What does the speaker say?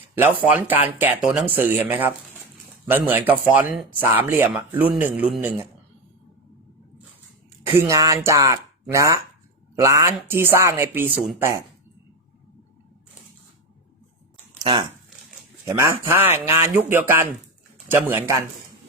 แล้วฟอนต์การแกะตัวหนังสือเห็นไหมครับ มันเหมือนกับฟอนต์สามเหลี่ยมอะรุ่นหนึ่งรุ่นหนึ่งอะ คืองานจากนะ ร้านที่สร้างในปี 08เห็นไหมถ้างานยุคเดียวกันจะเหมือนกัน